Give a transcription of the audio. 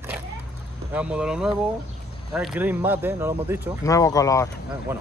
Es un modelo nuevo, es gris mate, no lo hemos dicho. Nuevo color. Bueno.